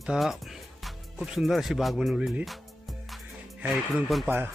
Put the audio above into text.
आता खूप सुंदर अशी बाग बनवलेली. ह्या इकडून पण.